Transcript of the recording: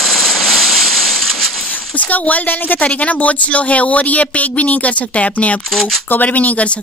उसका वॉल डालने का तरीका ना बहुत स्लो है और ये पैक भी नहीं कर सकता है, अपने आप को कवर भी नहीं कर सकता।